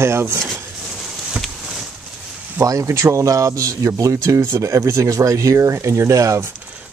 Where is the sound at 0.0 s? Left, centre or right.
Right.